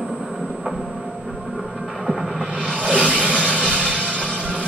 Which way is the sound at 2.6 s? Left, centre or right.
Left.